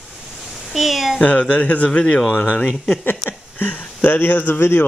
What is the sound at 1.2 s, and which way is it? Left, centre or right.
Speech, left.